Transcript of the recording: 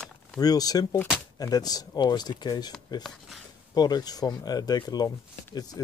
Real simple, and that's always the case with products from Decathlon. It